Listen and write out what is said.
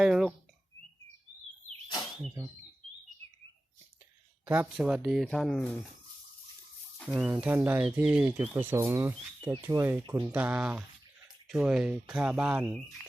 นะลูก นะครับ ครับสวัสดีท่าน ท่านใดที่จุดประสงค์จะช่วยคุณตา ช่วยค่าบ้าน